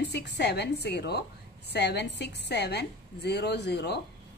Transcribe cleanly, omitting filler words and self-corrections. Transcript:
670 76700.